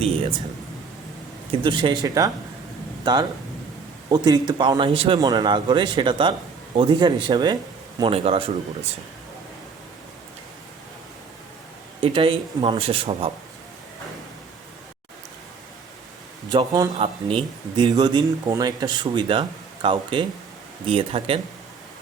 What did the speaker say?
দিয়ে গেছেন, কিন্তু সে সেটা তার অতিরিক্ত পাওনা হিসেবে মনে না করে সেটা তার অধিকার হিসেবে মনে করা শুরু করেছে। এটাই মানুষের স্বভাব। যখন আপনি দীর্ঘদিন কোনো একটা সুবিধা কাউকে দিয়ে থাকেন।